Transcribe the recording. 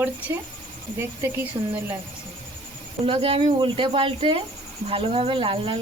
করছে, দেখতে কি সুন্দর লাগছে। ওগুলোকে আমি উল্টে পাল্টে ভালোভাবে লাল লাল।